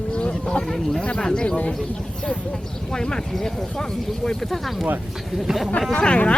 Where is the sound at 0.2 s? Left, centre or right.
Left.